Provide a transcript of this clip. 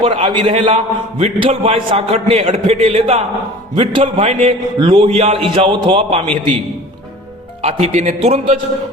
પર આવી રહેલા વિઠ્ઠલભાઈ સાખટને અડફેટે લેતા વિઠ્ઠલભાઈને લોહિયાળ ઈજાઓ થવા પામી હતી. આથી તેને તુરંત જ